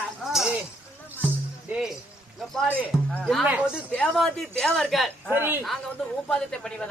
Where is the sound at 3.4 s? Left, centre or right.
Centre.